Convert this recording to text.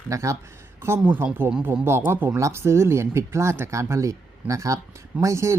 นะครับ ข้อมูลของผมผมบอกว่าผมรับซื้อเหรียญผิดพลาดจากการผลิตนะครับ ไม่ใช่